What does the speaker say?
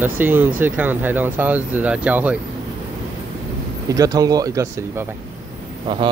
401次开往台东320的交汇，一个通过，一个驶离，拜拜。然后。